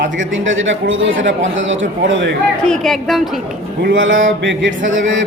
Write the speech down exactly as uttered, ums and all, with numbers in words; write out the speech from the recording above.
আজকের দিনটা যেটা করে দেবো সেটা পঞ্চাশ বছর পরও দেখবে। ঠিক, একদম ঠিক। ফুলওয়ালা গেট সাজাবে।